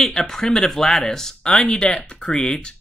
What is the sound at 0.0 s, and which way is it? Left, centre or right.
Speech, centre.